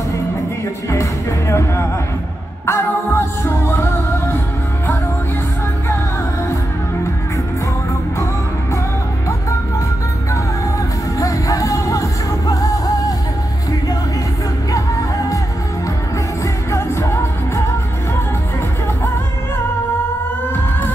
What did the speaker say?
향기에 취해 이끌려가. I don't want your world. 바로 이 순간 그토록 꿈꿔왔던 모든 걸. Hey, I don't want your world. 그녀 이 순간 미칠 것처럼 Take you higher.